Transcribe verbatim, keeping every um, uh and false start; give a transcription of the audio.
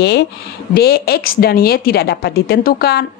Y. D. X dan Y tidak dapat ditentukan.